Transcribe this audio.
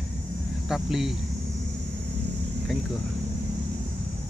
Táp ly cánh cửa.